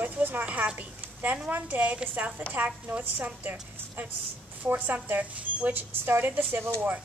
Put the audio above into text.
North was not happy. Then one day the South attacked Fort Sumter, which started the Civil War.